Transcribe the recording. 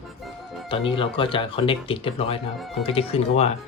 ตอนนี้เราก็จะ connect ติดเรียบร้อยนะครับ มันก็จะขึ้นคำว่า